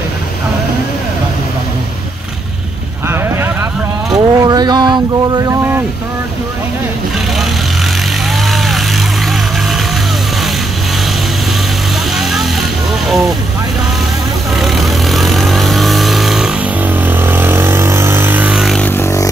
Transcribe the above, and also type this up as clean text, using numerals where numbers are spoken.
ลองดู Go Rayong, go Rayong. Uh-oh.